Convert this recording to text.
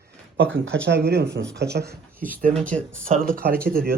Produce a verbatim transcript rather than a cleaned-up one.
Bakın kaçağı görüyor musunuz? Kaçak hiç, demek ki sarılık hareket ediyor.